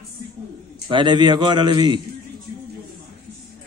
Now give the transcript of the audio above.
Vai, Levi, agora, Levi.